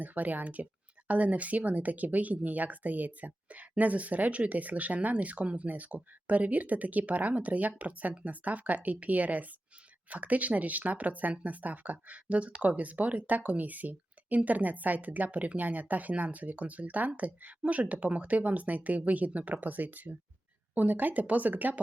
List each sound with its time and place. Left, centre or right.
0.0 s speech: right